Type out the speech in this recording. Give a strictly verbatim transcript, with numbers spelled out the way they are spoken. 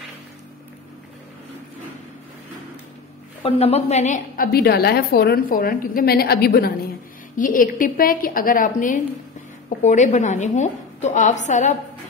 और नमक मैंने अभी डाला है फौरन फौरन, क्योंकि मैंने अभी बनाने हैं। ये एक टिप है कि अगर आपने पकोड़े बनाने हो तो आप सारा।